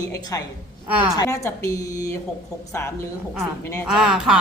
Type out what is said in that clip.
ไอ้ไข่ ไอ้ไข่น่าจะปี663หรือ64ไม่แน่ใจ ค่ะ